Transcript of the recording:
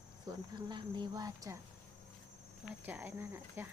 ส่วนข้างล่างนี้ว่าจะไอ้นั่นอะจะ